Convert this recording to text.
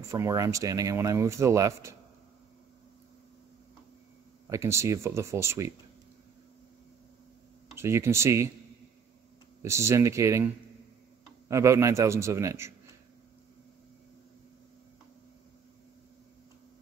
From where I'm standing, and when I move to the left, I can see the full sweep. So you can see this is indicating about 9 thousandths of an inch.